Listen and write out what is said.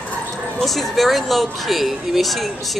Well, she's very low key. I mean, she